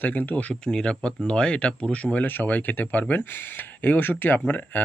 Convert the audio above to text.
কিন্তু ওষুধটি নিরাপদ নয়। এটা পুরুষ মহিলা সবাই খেতে পারবেন। এই ওষুধটি আপনার।